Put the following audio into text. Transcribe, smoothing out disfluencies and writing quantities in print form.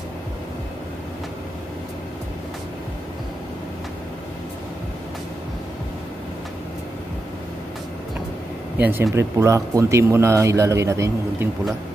Yan, siyempre pula. Kunti muna ilalagay natin, kunting pula.